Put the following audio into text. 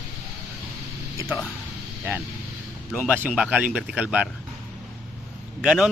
Ito. Yan. Lumabas yung bakal, yung vertical bar. Ganon.